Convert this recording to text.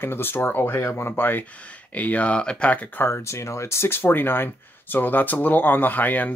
Into the store, oh hey, I want to buy a pack of cards. You know, it's $6.49, so that's a little on the high end.